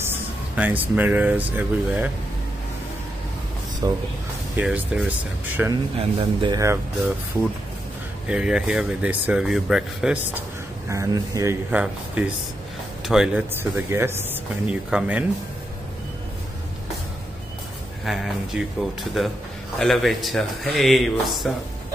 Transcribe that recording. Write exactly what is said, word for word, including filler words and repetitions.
Nice mirrors everywhere. So here's the reception, and then they have the food area here where they serve you breakfast, and here you have these toilets for the guests when you come in, and you go to the elevator. Hey, what's up?